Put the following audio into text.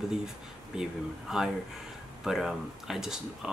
Believe, maybe even higher. But I just